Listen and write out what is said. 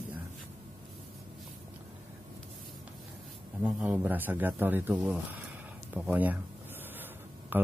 Ya. Emang kalau berasa gatal itu, wah, pokoknya.